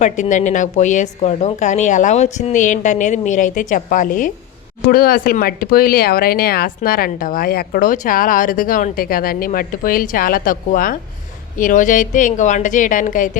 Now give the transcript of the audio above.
పట్టిందండి నాకు పొయ్యి వేసుకోవడం. కానీ ఎలా వచ్చింది ఏంటనేది మీరైతే చెప్పాలి. ఇప్పుడు అసలు మట్టి పొయ్యిలు ఎవరైనా వేస్తున్నారంటావా? ఎక్కడో చాలా అరుదుగా ఉంటాయి కదండి మట్టి పొయ్యిలు, చాలా తక్కువ. ఈరోజైతే ఇంకా వంట చేయడానికి అయితే.